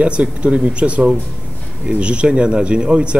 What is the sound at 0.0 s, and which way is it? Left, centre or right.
Speech, right.